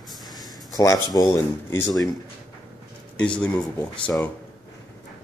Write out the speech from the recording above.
Collapsible and easily movable. So.